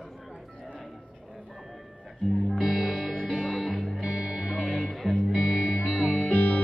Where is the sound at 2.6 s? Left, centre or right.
Right.